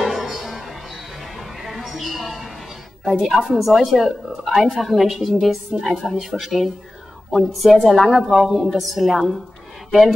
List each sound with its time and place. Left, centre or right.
0.0 s music: centre
1.6 s a sound: centre
3.1 s a woman's voice: centre